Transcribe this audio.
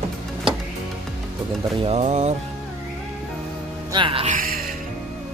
Untuk interior.